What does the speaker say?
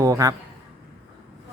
ครับ